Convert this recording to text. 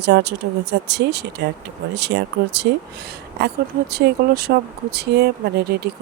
যাওয়ার জন্য গোছাচ্ছি, সেটা একটু পরে শেয়ার করছি। এখন হচ্ছে এগুলো সব গুছিয়ে মানে রেডি।